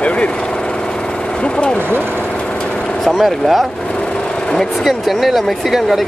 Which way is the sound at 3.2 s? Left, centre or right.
Centre.